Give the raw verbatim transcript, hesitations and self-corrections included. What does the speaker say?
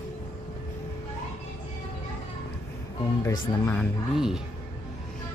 Converse naman, B.